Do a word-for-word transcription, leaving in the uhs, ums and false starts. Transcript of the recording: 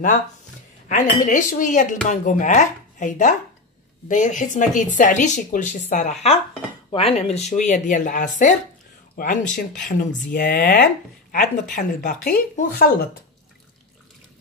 هنا غنعمل غير شوية د المانغو معاه هيدا حيت ما كيتسعليش كلشي الصراحة، وغنعمل شوية ديال العصير وغنمشي نطحنو مزيان، عاد نطحن الباقي ونخلط.